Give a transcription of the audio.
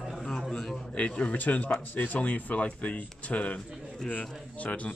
Oh, It returns back. It's only for like the turn. Yeah. So it doesn't.